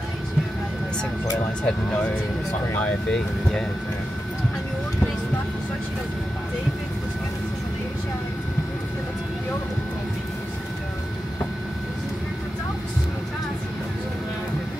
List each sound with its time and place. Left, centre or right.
1.6 s speech: left